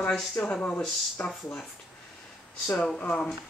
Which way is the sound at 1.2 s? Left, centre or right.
Left.